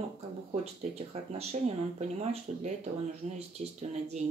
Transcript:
Как бы хочет этих отношений, но он понимает, что для этого нужны, естественно, деньги.